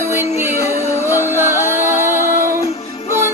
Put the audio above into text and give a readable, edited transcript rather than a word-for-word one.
And you alone.